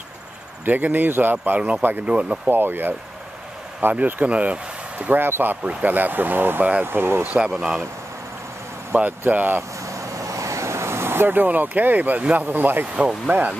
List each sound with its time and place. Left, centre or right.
0.7 s speech: right
2.5 s speech: right
3.9 s speech: right
5.2 s speech: right
5.6 s speech: right
7.2 s speech: centre
9.2 s speech: right
9.6 s vehicle: right
12.9 s speech: right